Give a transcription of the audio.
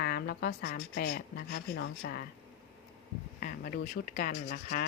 3 แล้วก็ 38 นะคะ พี่น้องจ๋า มาดูชุดกันนะคะ